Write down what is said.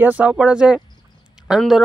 ইয়াত চাব পাৰে যে।